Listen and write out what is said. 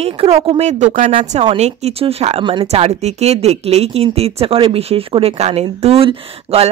রকমের দোকান আছে, অনেক কিছু মানে চারিদিকে দেখলেই কিনতে ইচ্ছা করে, বিশেষ করে কানের দুল, গলা।